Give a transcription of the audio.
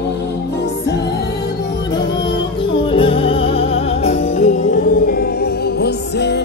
Ozzeemu n'okola.